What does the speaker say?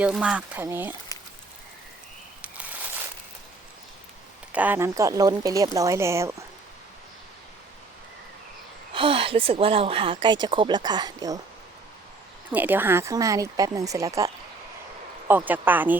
ยอะมากแถวนี้ ตะกร้านั้นก็ล้นไปเรียบร้อยแล้ว รู้สึกว่าเราหาใกล้จะครบแล้วค่ะ เดี๋ยวหาข้างหน้านี้แป๊บหนึ่งเสร็จแล้วก็ ออกจากป่านี้